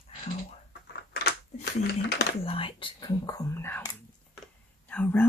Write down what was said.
How the feeling of light can come now. Now round.